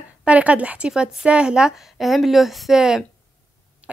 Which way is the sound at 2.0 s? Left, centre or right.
Centre.